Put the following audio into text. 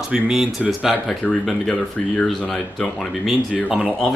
To be mean to this backpack here, we've been together for years and I don't want to be mean to you. I'm gonna